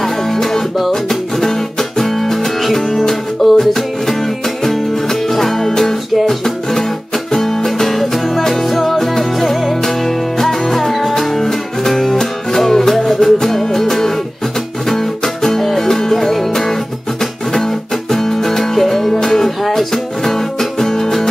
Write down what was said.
In the morning 昨日同じタイムスケジュール、息が詰まりそうだって。 Oh, every day, every day 気だる high school.